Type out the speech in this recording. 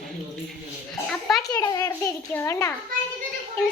അപ്പാച്ചിയുടെ വെറുതെ ഇരിക്കുവോ കണ്ടോ?